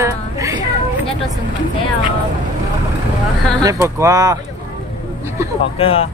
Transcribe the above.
Nhớ cho xuống còn theo. Nè bỏ qua. Bỏ cơ.